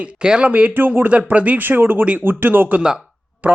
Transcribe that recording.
കേരളം ഏറ്റവും കൂടുതൽ പ്രതീക്ഷയോടുകൂടി ഉറ്റുനോക്കുന്ന.